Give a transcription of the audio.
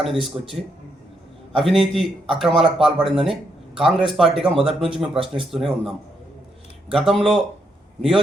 తీసుకొచ్చి అవినీతి అక్రమాలకు పాల్పడిందని కాంగ్రెస్ పార్టీగా మొదటి నుంచి మేము ప్రశ్నిస్తూనే ఉన్నాం. గతంలో.